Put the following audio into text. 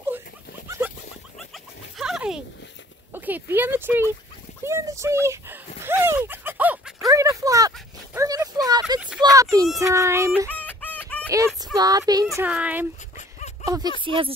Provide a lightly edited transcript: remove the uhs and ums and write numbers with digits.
Hi. Okay, be on the tree. Be on the tree. Hi. Oh, we're gonna flop. We're gonna flop. It's flopping time. It's flopping time. Oh, Vixie has a